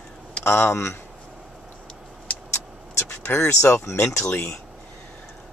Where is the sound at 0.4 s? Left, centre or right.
Left.